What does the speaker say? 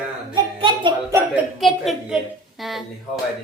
અને રૂમાલ કાઢે મૂકી દઈએ. એટલે હવારે.